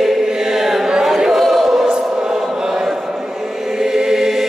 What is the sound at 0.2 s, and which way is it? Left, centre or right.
Choir, centre.